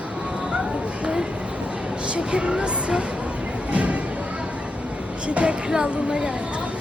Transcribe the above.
Bakın. Şekerim nasıl? Şeker krallığına geldim.